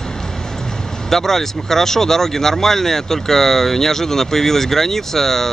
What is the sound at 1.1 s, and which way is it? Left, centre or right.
Speech, centre.